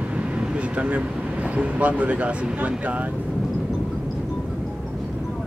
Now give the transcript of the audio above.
Si están zumbando de cada 50 años.